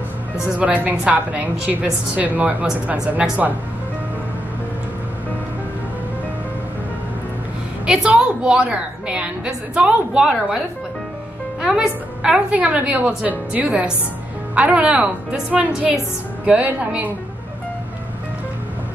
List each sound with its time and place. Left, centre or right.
0.6 s a woman's voice: right
7.8 s a woman's voice: centre
11.6 s a woman's voice: centre